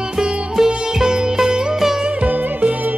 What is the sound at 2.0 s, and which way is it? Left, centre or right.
Music, right.